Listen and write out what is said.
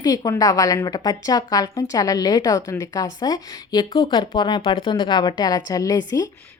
పీకుండా అవ్వాలన్నమాట. పచ్చాకు కాలటం చాలా లేట్ అవుతుంది, కాస్త ఎక్కువ కర్పూరమే పడుతుంది కాబట్టి అలా చల్లేసి.